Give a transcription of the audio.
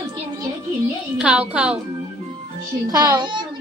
খাও খাও খাও।